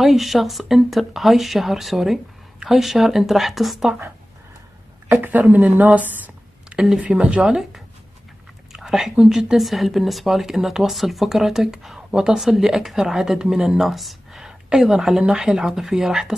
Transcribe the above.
هاي الشخص انت هاي الشهر، sorry، هاي الشهر انت راح تسطع أكثر من الناس اللي في مجالك. راح يكون جدا سهل بالنسبة لك أن توصل فكرتك وتصل لأكثر عدد من الناس. أيضا على الناحية العاطفية راح.